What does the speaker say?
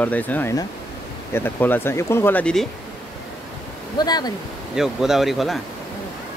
गर्दैछ हैन। यता खोला छ। यो कुन खोला दिदी? गोदावरी। यो गोदावरी खोला।